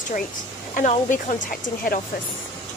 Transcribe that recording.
Street, and I will be contacting head office.